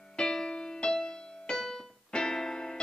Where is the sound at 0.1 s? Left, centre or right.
Centre.